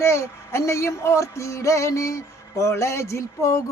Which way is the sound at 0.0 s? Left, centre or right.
Left.